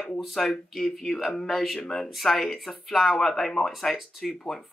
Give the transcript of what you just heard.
Also give you a measurement. Say it's a flower, they might say it's 2.5